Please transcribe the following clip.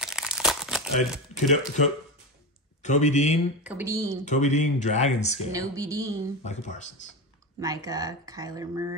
Kobe Dean. Kobe Dean. Kobe Dean Dragon Scale. Nobi Dean. Micah Parsons. Micah, Kyler Murray.